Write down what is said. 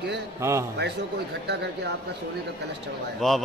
के पैसों को इकट्ठा करके आपका सोने का कलश चढ़वाया। वाह।